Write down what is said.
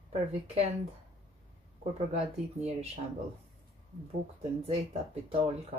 Për vikend, kur përgatit njeri shembull, bukë të nxehta, pitolka.